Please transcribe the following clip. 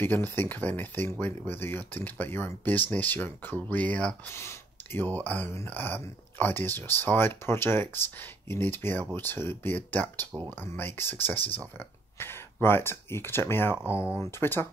You're going to think of anything, whether you're thinking about your own business, your own career, your own ideas, your side projects, you need to be able to be adaptable and make successes of it. Right, you can check me out on Twitter.